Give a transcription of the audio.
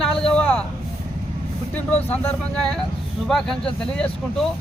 4వ పుట్టినరోజు సందర్భంగా శుభాకాంక్షలు తెలియజేసుకుంటూ.